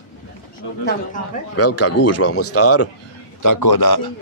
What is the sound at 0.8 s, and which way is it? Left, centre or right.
Speech, centre.